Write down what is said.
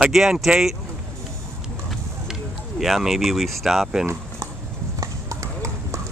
Again, Tate. Yeah, maybe we stop and.